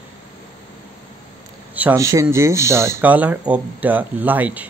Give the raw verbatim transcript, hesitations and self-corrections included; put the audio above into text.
Changes the color of the light.